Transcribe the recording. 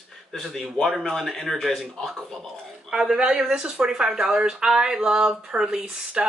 This is the Watermelon Energizing Aqua Balm. The value of this is $45. I love Purlisse stuff.